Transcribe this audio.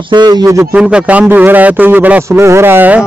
से ये जो पुल का काम भी हो रहा है तो ये बड़ा स्लो हो रहा है।